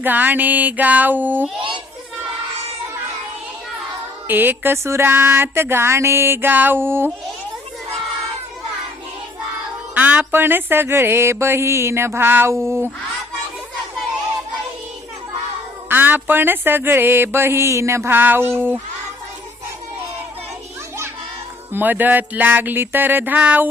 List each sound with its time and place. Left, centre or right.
0.0 s music: right
4.3 s music: right
4.8 s mantra: right
9.9 s speech: right
10.3 s mantra: right
15.9 s mantra: right
21.7 s music: right